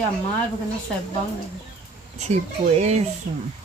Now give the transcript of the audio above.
Llamar porque no se van. Sí, pues.